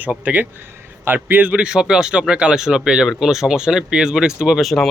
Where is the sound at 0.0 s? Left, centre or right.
Right.